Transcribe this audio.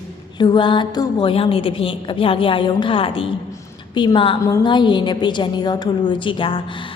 လူကသူ့အပေါ်ရောက်နေသဖြင့်ကပြာကယာရုန်းထရသည်။ပြီးမှမုန့်ဟင်းခါးရည်နဲ့ပေကျံနေသောထိုလူကိုကြည့်ကာ။